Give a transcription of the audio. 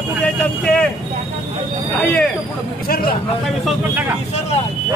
चमचे. आता विश्वास पडला का?